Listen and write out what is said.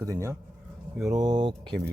거든요. 요렇게.